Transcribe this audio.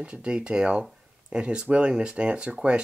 To detail and his willingness to answer questions.